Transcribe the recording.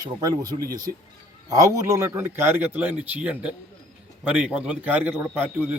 రూపాయలు వసూలు చేసి ఆ ఊర్లో ఉన్నటువంటి కార్యకర్తలు ఆయన చెయ్యి అంటే మరి కొంతమంది కార్యకర్తలు కూడా పార్టీ వదిలేసి.